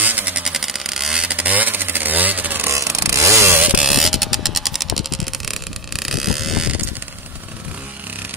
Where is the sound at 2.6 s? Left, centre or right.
Right.